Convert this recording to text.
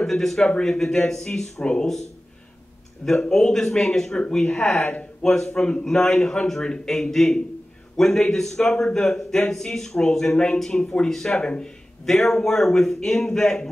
The discovery of the Dead Sea Scrolls, the oldest manuscript we had was from 900 AD. When they discovered the Dead Sea Scrolls in 1947, there were within that